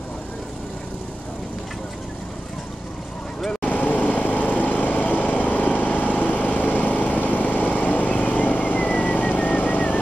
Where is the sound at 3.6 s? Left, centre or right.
Left.